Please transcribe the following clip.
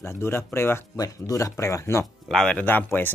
Las duras pruebas, bueno, duras pruebas no, la verdad pues.